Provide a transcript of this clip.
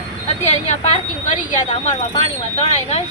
અત્યારે અહીંયા પાર્કિંગ કરી ગયા હતા, અમારા પાણીમાં તણાઈ.